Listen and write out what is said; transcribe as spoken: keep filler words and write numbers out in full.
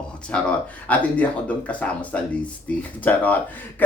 Charot. At hindi ako doon kasama sa listing. Charot.